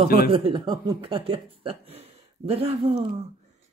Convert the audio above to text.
O oră la mâncarea asta. Bravo!